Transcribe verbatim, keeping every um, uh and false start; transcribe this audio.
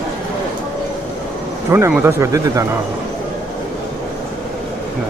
去年も確か出てたな。